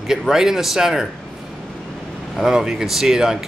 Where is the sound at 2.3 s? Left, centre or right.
Centre.